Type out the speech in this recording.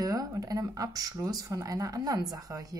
Und einem Abschluss von einer anderen Sache hier.